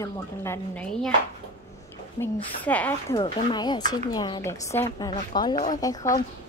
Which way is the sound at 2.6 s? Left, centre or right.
Centre.